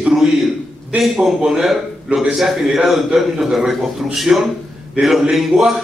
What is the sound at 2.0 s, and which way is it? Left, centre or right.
A man's voice, centre.